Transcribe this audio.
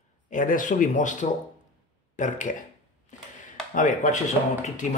E adesso vi mostro perché. Vabbè, qua ci sono tutti i